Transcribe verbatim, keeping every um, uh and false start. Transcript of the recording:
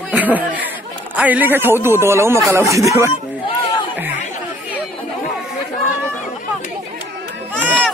Ai li khai thấu đủ đồ lâu mà cả lâu thì được.